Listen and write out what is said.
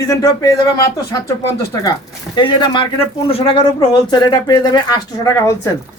ডিজাইনটাও পেয়ে যাবে মাত্র 750 টাকা। এই যেটা মার্কেটে 1500 টাকার উপরে হোলসেল, এটা পেয়ে যাবে 800 টাকা হোলসেল।